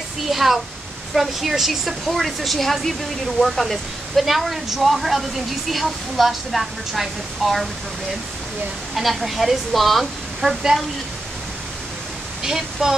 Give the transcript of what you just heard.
See how from here she's supported, so she has the ability to work on this. But now we're going to draw her elbows in. Do you see how flush the back of her triceps are with her ribs? Yeah. And that her head is long. Her belly, hip bone.